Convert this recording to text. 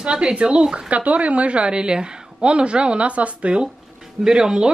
Смотрите, лук, который мы жарили, он уже у нас остыл. Берем ложку.